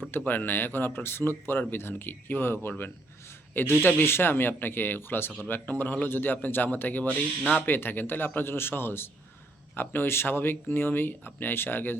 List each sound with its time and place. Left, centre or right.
0.3 s speech: left